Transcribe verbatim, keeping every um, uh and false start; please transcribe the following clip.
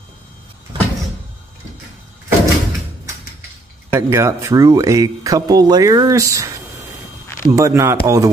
That got through a couple layers, but not all the